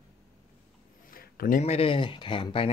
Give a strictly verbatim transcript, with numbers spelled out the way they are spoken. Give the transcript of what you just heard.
ตัวนี้ไม่ได้แถมไปนะ